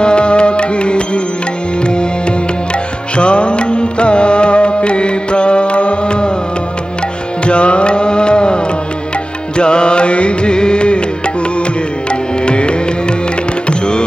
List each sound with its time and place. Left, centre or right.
0.0 s music: left
3.2 s music: left
7.4 s music: left
12.5 s music: left